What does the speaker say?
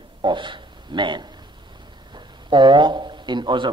of man. Or, in other